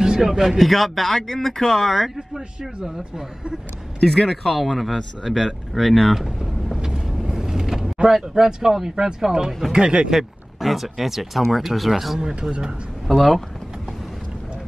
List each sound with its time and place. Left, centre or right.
0.0 s a sound: centre
0.3 s speech: centre
2.1 s a man's voice: centre
4.0 s speech: centre
6.7 s vehicle: centre
9.7 s speech: centre
10.6 s speech: centre
12.2 s a man's voice: centre
13.0 s speech: centre